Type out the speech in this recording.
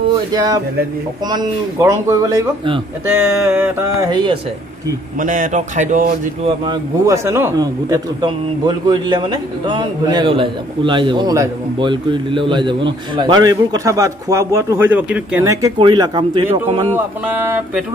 এতিয়া অকণমান গৰম কৰিব লাগিব। ইয়াতে এটা হেৰি আছে, মানে এটা খাদ্য যিটো আমাৰ গু আছে ন, একদম বইল কৰি দিলে মানে একদম ধুনীয়াকৈ ওলাই যাব। ওলাই যাব, ওলাই যাব। বইল কৰি দিলে ওলাই যাব ন। বাৰু, এইবোৰ কথা বাদ, খোৱা বোৱাটো হৈ যাব, কিন্তু কেনেকে কৰিলা কামটো সেইটো অকণমান। আপোনাৰ পেট্ৰল।